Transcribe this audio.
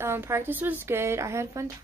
Practice was good. I had fun.